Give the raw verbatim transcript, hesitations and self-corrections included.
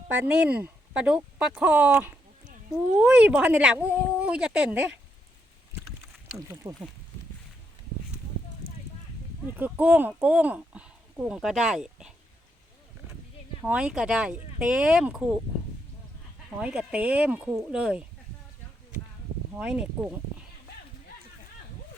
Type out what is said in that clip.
ปลานิ่นปลาดุกปลาคอ อุ้ยบ่ทันได้หลักอู้ยอย่าเต้นเด้ นี่คือกุ้งกุ้ง กุ้งก็ได้ หอยก็ได้ เต็มคุ หอยก็เต็มคุเลย หอยนี่กุ้ง